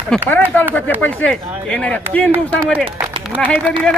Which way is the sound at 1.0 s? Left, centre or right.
Left.